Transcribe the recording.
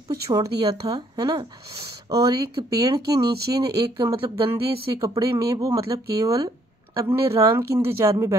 कुछ छोड़ दिया था, है ना। और एक पेड़ के नीचे एक मतलब गंदे से कपड़े में वो मतलब केवल अपने राम के इंतजार में।